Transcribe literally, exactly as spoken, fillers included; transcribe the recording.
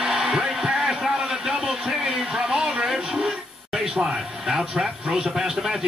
Great pass out of the double team from Aldridge. Baseline. Now Trapp throws a pass to Matthews.